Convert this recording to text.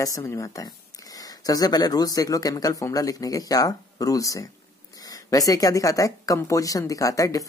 समझ में आता है। सबसे पहले रूल्स देख लो, केमिकल फॉर्मूला लिखने के क्या रूल्स हैं। वैसे क्या दिखाता है, कंपोजिशन दिखाता है।